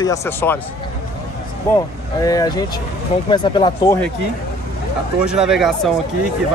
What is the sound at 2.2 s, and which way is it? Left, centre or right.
Speech, centre.